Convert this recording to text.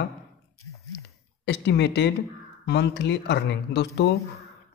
Estimated monthly earning. दोस्तों।